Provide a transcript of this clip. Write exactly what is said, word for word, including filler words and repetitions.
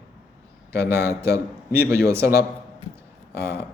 ก็น่าจะมีประโยชน์สำหรับ อ่า